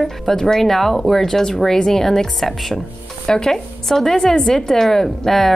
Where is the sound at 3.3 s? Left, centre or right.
Centre.